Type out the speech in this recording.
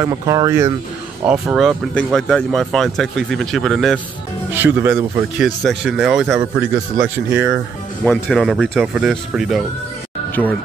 Mercari and OfferUp and things like that. You might find tech fleece even cheaper than this. Shoes available for the kids section. They always have a pretty good selection here. 110 on the retail for this. Pretty dope. Jordan.